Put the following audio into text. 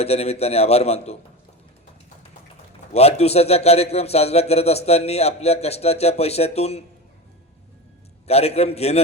निमित्ताने आभार मानतो. वाढदिवसाचा कार्यक्रम साजरा करत असताना आपल्या कष्टाच्या पैशातून कार्यक्रम घेणं.